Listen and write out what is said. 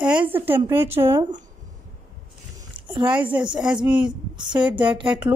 As the temperature rises, as we said that at low